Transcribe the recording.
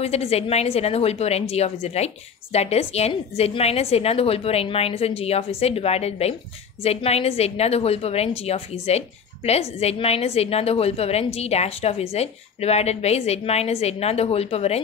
Z is z minus z on the whole power n g of z, right? So that is n z minus z on the whole power n minus 1 g of z divided by z minus z naught the whole power n g of z plus z minus z naught the whole power n g dashed of z divided by z minus z naught the whole power n.